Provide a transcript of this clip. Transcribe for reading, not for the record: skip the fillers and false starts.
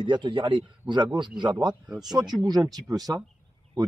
À te dire, allez, bouge à gauche, bouge à droite. Soit tu bouges un petit peu ça, au